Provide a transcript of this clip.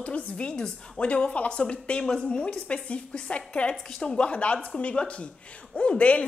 Outros vídeos onde eu vou falar sobre temas muito específicos, secretos que estão guardados comigo aqui. Um deles